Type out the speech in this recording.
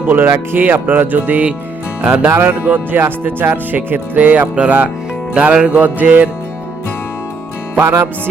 বলে রাখি, আপনারা যদি নারায়ণগঞ্জে আসতে চান সেক্ষেত্রে আপনারা নারায়ণগঞ্জের পানাম।